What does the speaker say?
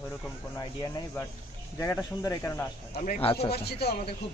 ওরকম কোনো আইডিয়া নেই, বাট জায়গাটা সুন্দর, এই কারণে আসা। আমরা আচ্ছা। তো আমাদের খুব।